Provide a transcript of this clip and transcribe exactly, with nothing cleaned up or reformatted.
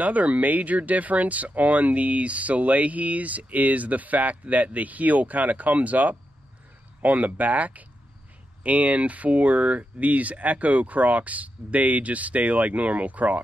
Another major difference on the Salehis is the fact that the heel kind of comes up on the back, and for these Echo Crocs, they just stay like normal Crocs.